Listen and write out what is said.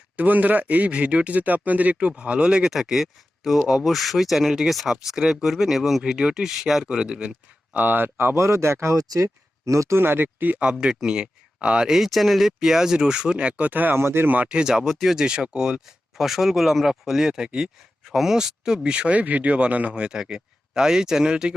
তো বন্ধুরা, এই ভিডিওটি যদি আপনাদের একটু ভালো লেগে থাকে তো অবশ্যই চ্যানেলটিকে সাবস্ক্রাইব করবেন এবং ভিডিওটি শেয়ার করে দেবেন। আর আবারও দেখা হচ্ছে নতুন আরেকটি আপডেট নিয়ে। আর এই চ্যানেলে পেঁয়াজ, রসুন, এক কথায় আমাদের মাঠে যাবতীয় যে সকল ফসলগুলো আমরা ফলিয়ে থাকি সমস্ত বিষয়ে ভিডিও বানানো হয়ে থাকে। তাই এই চ্যানেলটিকে।